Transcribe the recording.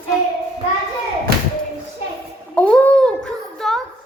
Bence şey. Oo, kız daha.